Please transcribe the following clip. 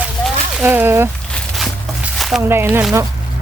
เออ ต้องได้อันนั้นเนาะ.